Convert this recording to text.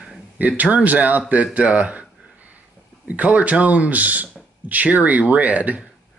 It turns out that Colortone's Cherry Red